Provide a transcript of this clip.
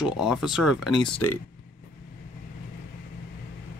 Officer of any state.